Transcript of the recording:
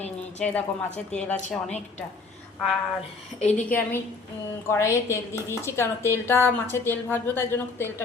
নিয়েছি। দেখো মাছের তেল আছে অনেকটা। আর এইদিকে আমি কড়াইয়ে তেল দিয়ে দিয়েছি, কারণ তেলটা মাছের তেল ভাজবো, তার জন্য তেলটা।